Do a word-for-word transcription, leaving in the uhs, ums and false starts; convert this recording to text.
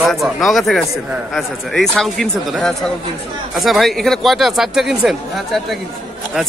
আচ্ছা, নওগাঁ থেকে আসছেন। আচ্ছা আচ্ছা, এই ছাগল কিনছেন তো না? হ্যাঁ, ছাগল কিনছি। আচ্ছা ভাই, এখানে কয়টা? চারটা কিনছেন? হ্যাঁ, চারটা কিনছি। আচ্ছা।